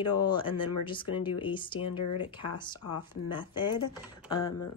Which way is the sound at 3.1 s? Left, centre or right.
Centre.